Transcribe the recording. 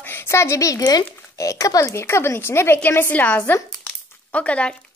Sadece bir gün kapalı bir kabın içinde beklemesi lazım. O kadar.